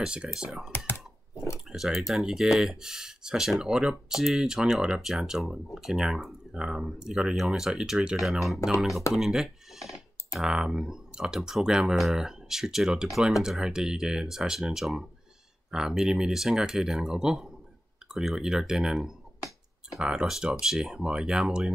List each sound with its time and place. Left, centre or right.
0.0 s speech: centre
0.7 s computer keyboard: left
1.7 s speech: centre